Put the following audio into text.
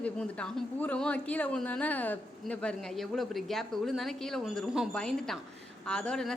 போய் பூந்துட்டான். பூரமாக கீழே விழுந்தானே, இந்த பாருங்க எவ்வளோ பெரிய கேப்பு, விழுந்தானே கீழே விழுந்துருவான், பயந்துட்டான். அதோட என்ன.